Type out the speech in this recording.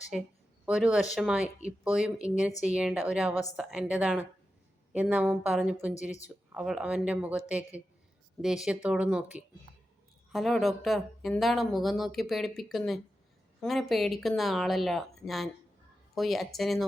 പക്ഷേ ഒരു വർഷമായി ഇപ്പോഴും ഇങ്ങനെ ചെയ്യേണ്ട ഒരു അവസ്ഥ എന്റേതാണ് എന്ന് അവൻ പറഞ്ഞു പുഞ്ചിരിച്ചു. അവൾ അവന്റെ മുഖത്തേക്ക് ദേഷ്യത്തോടെ നോക്കി. ഹലോ ഡോക്ടർ, എന്താണ് മുഖം നോക്കി പേടിപ്പിക്കുന്നെ? അങ്ങനെ പേടിക്കുന്ന ആളല്ല ഞാൻ. പോയി അച്ഛനെ.